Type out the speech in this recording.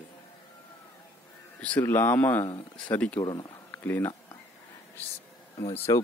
பிசுறு இல்லாமல் சதிக்கி விடணும் க்ளீனாக. நம்ம செவ்.